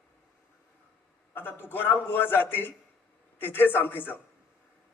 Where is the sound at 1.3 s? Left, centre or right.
Left.